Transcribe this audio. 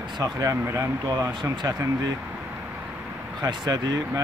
Saxlaya bilmirəm, dolanışım çətindir, xəstədir.